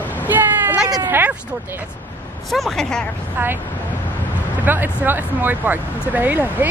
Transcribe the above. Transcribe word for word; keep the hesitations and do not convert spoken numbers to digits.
Yay! Het lijkt het herfst door dit. Het is helemaal geen herfst. Hi. Het is wel, het is wel echt een mooi park. Want ze hebben hele,